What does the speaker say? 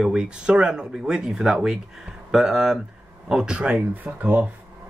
Week. Sorry I'm not going to be with you for that week, but I'll train. Fuck off.